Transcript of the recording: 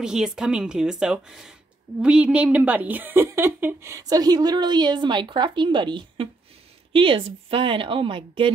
He is coming to, so we named him Buddy. So he literally is my crafting buddy. He is fun. Oh my goodness.